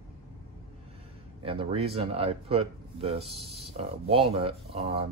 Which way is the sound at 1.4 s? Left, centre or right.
Centre.